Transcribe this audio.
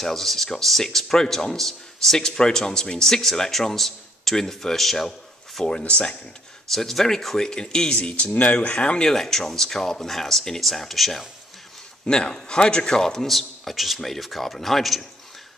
Tells us it's got 6 protons. 6 protons means 6 electrons, 2 in the first shell, 4 in the second. So it's very quick and easy to know how many electrons carbon has in its outer shell. Now, hydrocarbons are just made of carbon and hydrogen.